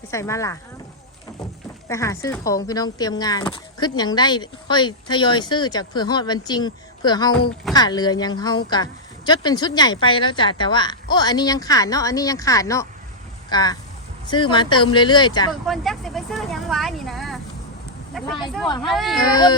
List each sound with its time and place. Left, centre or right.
0.1 s speech: centre
1.9 s speech: centre
15.6 s a sound: centre
18.1 s speech: centre
19.2 s speech: centre